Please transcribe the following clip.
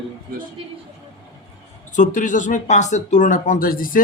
36.5-এর তুলনায় 50 দিছে।